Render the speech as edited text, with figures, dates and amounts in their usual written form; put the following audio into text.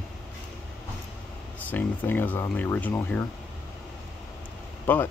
Same thing as on the original here. But